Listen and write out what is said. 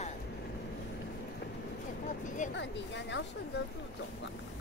铁道机电底下，你要顺着树走嘛。